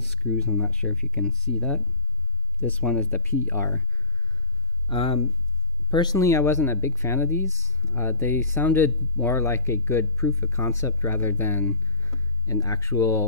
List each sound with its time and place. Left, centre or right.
0.1 s speech: centre
4.8 s speech: left